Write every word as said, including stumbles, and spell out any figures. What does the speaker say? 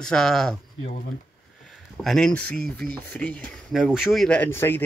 It's a, an N C V three. Now we'll show you the inside.